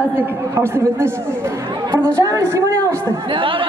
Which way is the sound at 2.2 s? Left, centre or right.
Right.